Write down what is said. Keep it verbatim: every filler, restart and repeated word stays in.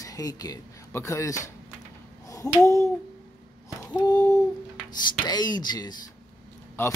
Take it. Because who, who stages a